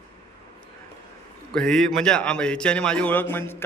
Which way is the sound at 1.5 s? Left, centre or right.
Centre.